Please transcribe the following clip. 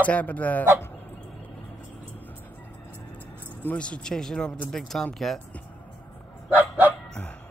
Tap at that. Moose is chasing off with the big tomcat.